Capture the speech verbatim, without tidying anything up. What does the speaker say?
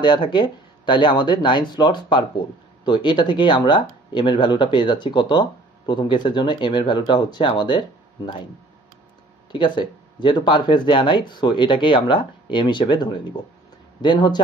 দেওয়া থাকে তাহলে আমাদের নাইন স্লটস পার পোল। তো এটা থেকেই আমরা এম এর ভ্যালুটা পেয়ে যাচ্ছি কত, প্রথম কেসের জন্য এম এর ভ্যালুটা হচ্ছে আমাদের নাইন, ঠিক আছে। যেহেতু পার ফেজ দেওয়া নাই সো এটাকেই আমরা এম হিসেবে ধরে নিব। দেন হচ্ছে।